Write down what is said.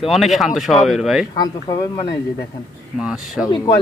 অনেক শান্ত স্বভাবের ভাই। শান্ত স্বভাব মানে এই যে দেখেন। মাশাআল্লাহ।